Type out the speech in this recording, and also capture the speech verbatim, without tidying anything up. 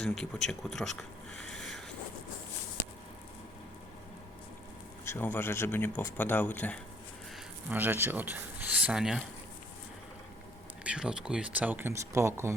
Benzynki pociekło troszkę. Trzeba uważać, żeby nie powpadały te rzeczy od ssania. W środku jest całkiem spoko.